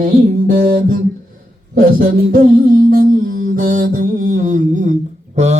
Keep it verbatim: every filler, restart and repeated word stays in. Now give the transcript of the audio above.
நீண்டது வசந்தம் வந்ததும்.